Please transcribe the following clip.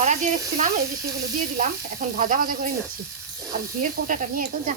দিয়ে রেখেছিলাম, এই যে সেগুলো দিয়ে দিলাম। এখন ভাজা ভাজা করে নিচ্ছি। আর ঘিয়ের কৌটাটা নিয়ে তো যা।